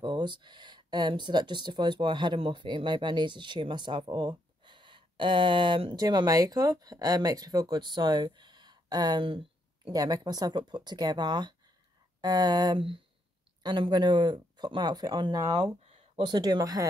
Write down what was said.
So that justifies why I had a muffin. Maybe I needed to cheer myself up. Doing my makeup makes me feel good. So yeah, make myself look put together. And I'm going to put my outfit on now. Also do my hair.